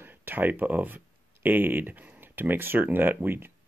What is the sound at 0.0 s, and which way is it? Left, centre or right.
Speech, right.